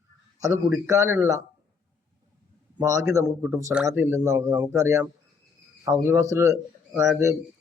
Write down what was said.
അത് കുടിക്കാനുള്ള ഭാഗ്യം നമുക്ക് കിട്ടും സ്വലാത്ത് ചെല്ലുന്ന നമുക്കറിയാം. ഹൗദുൽ കൗസർ അതായത്.